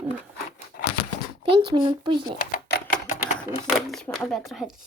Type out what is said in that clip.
5 minut później. Ach, już zjedliśmy obiad trochę.